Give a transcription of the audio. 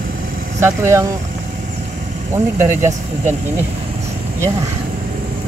Satu yang unik dari jas hujan ini, ya.